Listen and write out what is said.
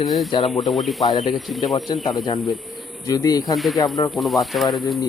যারা মোটামুটি পায়রা দেখে চিনতে পারছেন তারা জানবেন। যদি এখান থেকে আপনারা কোনো বাচ্চা পায়রা যদি।